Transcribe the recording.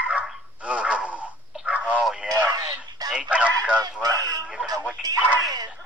Ooh. Oh, yes. Eight Dumb Guzzler, giving a wicked clean.